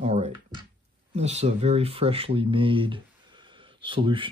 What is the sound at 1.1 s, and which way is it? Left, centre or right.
Speech, right.